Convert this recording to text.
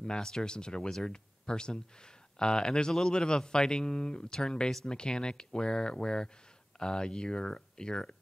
master, some sort of wizard person. And there's a little bit of a fighting turn-based mechanic where your